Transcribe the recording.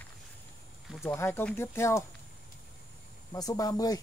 Một giỏ hai công tiếp theo, mã số 30.